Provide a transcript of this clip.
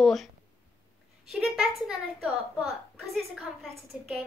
She did better than I thought, but because it's a competitive game,